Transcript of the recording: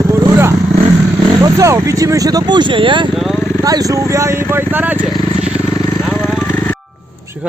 Rura. No co, widzimy się do później, nie? No. Daj żółwia i Wojt na razie. Nała.